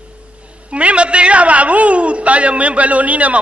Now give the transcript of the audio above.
မင်းမသေရပါဘူး။ သားရဲ့ မင်းဘယ်လိုနည်းနဲ့မှ